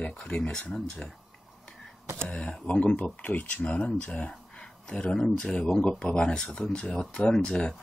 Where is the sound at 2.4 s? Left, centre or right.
Left.